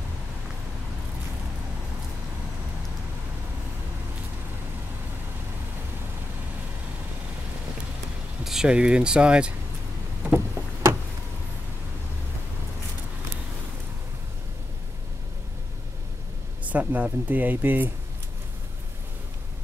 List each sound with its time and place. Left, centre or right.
8.5 s speech: centre
10.2 s a sound: right
16.6 s speech: right